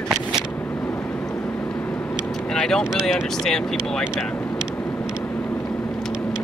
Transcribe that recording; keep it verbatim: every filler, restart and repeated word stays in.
And I don't really understand people like that.